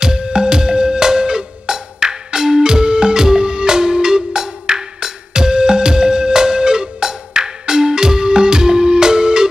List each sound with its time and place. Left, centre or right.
0.2 s music: right